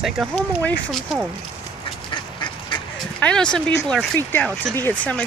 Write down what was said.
Like a home away from home. I know some people are freaked out to be at